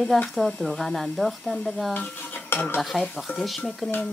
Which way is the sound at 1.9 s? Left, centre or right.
Left.